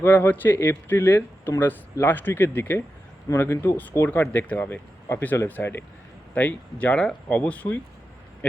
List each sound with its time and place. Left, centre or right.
0.0 s speech: left